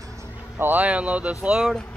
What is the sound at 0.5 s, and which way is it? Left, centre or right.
Speech, right.